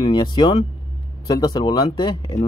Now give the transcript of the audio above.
Alineación, sueltas el volante en